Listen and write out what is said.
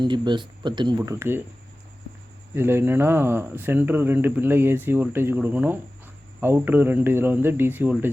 5 bus 10ன்னு போட்டிருக்கு. இதில் என்னென்னா, சென்ட்ரு ரெண்டு பின்னில் ஏசி வோல்டேஜ் கொடுக்கணும், அவுட்ரு ரெண்டு இதில் வந்து டிசி வோல்டேஜ்.